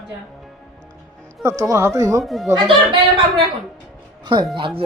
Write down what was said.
না, তোমার হাতেই হোক বাদাম। পারবো এখন। হ্যাঁ, লাগছে।